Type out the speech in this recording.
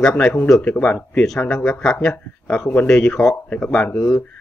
Web này không được thì các bạn chuyển sang trang web khác nhé, không vấn đề gì khó. Thì các bạn cứ.